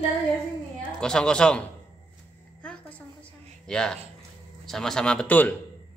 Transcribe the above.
0-0. Hah, 0-0. Ya. Sama-sama betul.